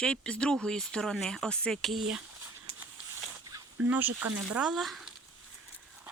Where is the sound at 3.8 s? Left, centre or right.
Centre.